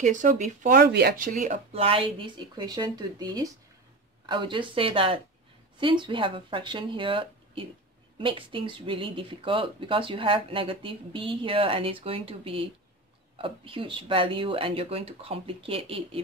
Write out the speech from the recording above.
Okay, so before we actually apply this equation to this, I would just say that since we have a fraction here, it makes things really difficult because you have negative b here and it's going to be a huge value and you're going to complicate it.